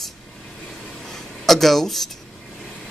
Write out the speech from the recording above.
A ghost.